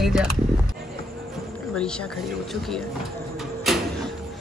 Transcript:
जा। वरीशा खड़ी हो चुकी है।